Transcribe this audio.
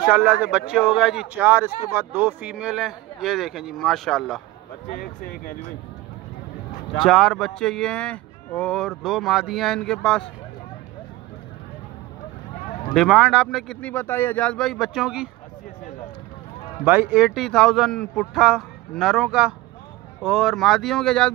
माशाअल्लाह से बच्चे हो गए जी 4, इसके बाद 2 फीमेल हैं। ये देखें जी माशाअल्लाह बच्चे एक से एक हैं भाई। 4 बच्चे ये हैं और 2 मादियाँ हैं इनके पास। डिमांड आपने कितनी बताई एजाज भाई बच्चों की? भाई 80,000 पुट्ठा नरों का, और मादियों के एजाज।